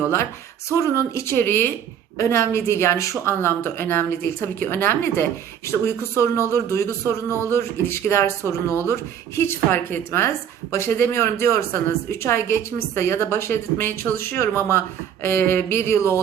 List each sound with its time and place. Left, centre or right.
0.7 s speech: left